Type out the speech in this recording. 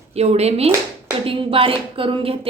एवढे मी कटिंग बारीक करून घेते.